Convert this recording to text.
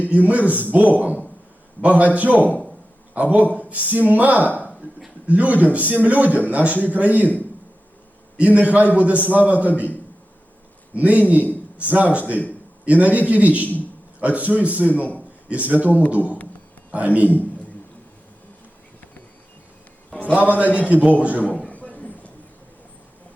І мир з Богом багатьом або всім людям нашої країни. І нехай буде слава Тобі, нині, завжди і навіки вічні, Отцю і Сину, і Святому Духу. Амінь. Слава навіки Богу живому!